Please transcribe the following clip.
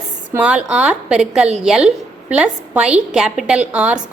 Small r பெருக்கல் L plus pi capital R.